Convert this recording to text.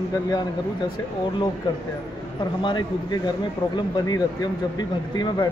कल्याण करूं जैसे और लोग करते हैं, पर हमारे खुद के घर में प्रॉब्लम बनी रहती है। हम जब भी भक्ति में बैठते।